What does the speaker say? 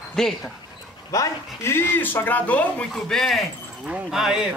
Deita. Vai. Isso, agradou? Muito bem. Aê.